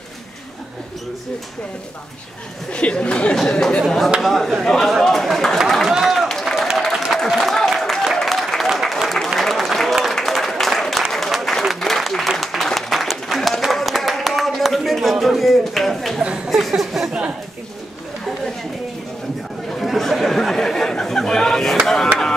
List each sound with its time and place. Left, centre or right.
2.7 s speech: centre
3.8 s speech: centre
5.9 s run: centre
6.8 s applause: centre
16.4 s a sound: centre
19.7 s chatter: centre
21.8 s a sound: centre